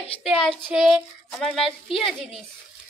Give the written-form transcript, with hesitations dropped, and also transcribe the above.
আছে আমার মায়ের প্রিয় জিনিস।